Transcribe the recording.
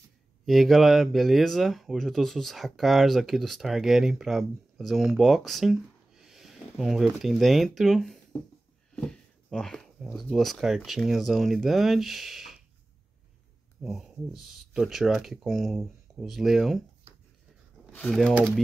E aí galera, beleza? Hoje eu trouxe os Hakkars aqui dos Targaryen para fazer um unboxing. Vamos ver o que tem dentro. Ó, as duas cartinhas da unidade. Ó, os Totirak com os leão. O leão albino.